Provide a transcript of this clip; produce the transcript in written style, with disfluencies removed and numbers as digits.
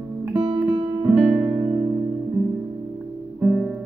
(no speech)